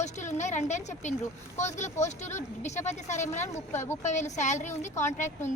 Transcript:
పోస్టులు ఉన్నాయి రండి అని చెప్పిండ్రు. కోస్గిలో పోస్టులు బిషపతి సార్ ఏమన్నారు, 30,000 శాలరీ ఉంది, కాంట్రాక్ట్ ఉంది.